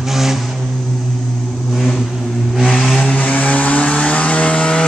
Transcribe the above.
(no speech)